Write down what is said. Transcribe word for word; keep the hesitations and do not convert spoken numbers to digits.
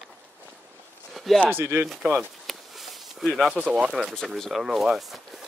Yeah. Seriously, dude, come on. Dude, you're not supposed to walk on it for some reason. I don't know why.